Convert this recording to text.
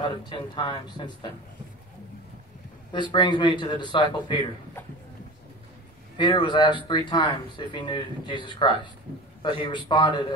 Out of 10 times since then. This brings me to the disciple Peter. Peter was asked 3 times if he knew Jesus Christ, but he responded